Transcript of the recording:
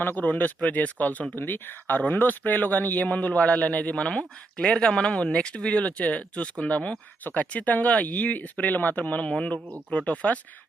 మనకు రెండో స్ప్రే చేసుకోవాల్సి ఉంటుంది. ఆ రెండో స్ప్రేలో కానీ ఏ మందులు వాడాలి అనేది మనము క్లియర్గా మనము నెక్స్ట్ వీడియోలో చూసుకుందాము. సో ఖచ్చితంగా ఈ స్ప్రేలో మాత్రం మనం మోనోక్రోటోఫాస్,